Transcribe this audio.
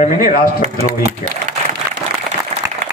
રાષ્ટ્રદ્રોહી કહેવાય.